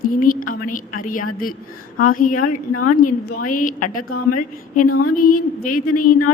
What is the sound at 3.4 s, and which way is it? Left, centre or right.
Speech, left.